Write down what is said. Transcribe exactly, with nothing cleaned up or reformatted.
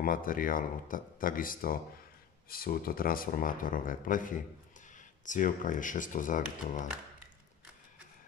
Materiálu, ta-, takisto sú to transformátorové plechy. Cievka je šesťsto závitová.